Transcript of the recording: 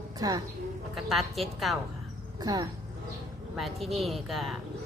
ค่ะ แล้วก็ตัด79ค่ะ ค่ะ บาดที่นี่ก็